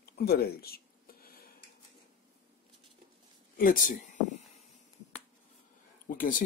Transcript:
On the rails. Let's see. We can see.